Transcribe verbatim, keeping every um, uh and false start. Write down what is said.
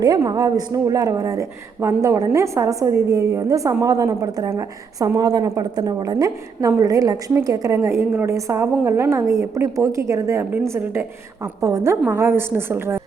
மகாவிஷ்ணு உள்ளார வராரு. வந்த உடனே சரஸ்வதி தேவி வந்து சமாதானப்படுத்துகிறாங்க. சமாதானப்படுத்தின உடனே நம்மளுடைய லக்ஷ்மி கேட்குறாங்க, எங்களுடைய சாபங்கள்லாம் நாங்கள் எப்படி போக்கிக்கிறது அப்படின்னு சொல்லிட்டு. அப்போ வந்து மகாவிஷ்ணு சொல்கிறார்.